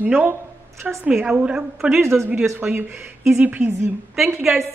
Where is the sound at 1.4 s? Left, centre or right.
Centre.